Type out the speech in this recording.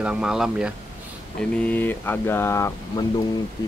Menjelang malam ya. Ini agak mendung.